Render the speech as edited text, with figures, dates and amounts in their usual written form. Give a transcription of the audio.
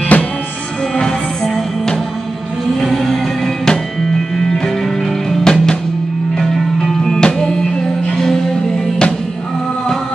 Has crossed that line again with her purity on.